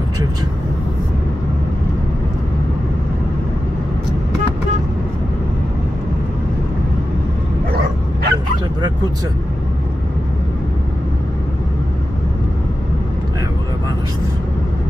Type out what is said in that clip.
Čeče. Sve brekuce. Evo ga manastir.